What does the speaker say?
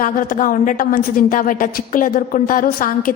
జాగ్రత్తగా ఉండటం మంచిది. ఇంటా బయట చిక్కులు ఎదుర్కొంటారు. సాంకేతిక